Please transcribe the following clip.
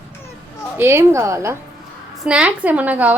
ఏం కావాలా? స్నాక్స్ ఏమన్నా కావాలా?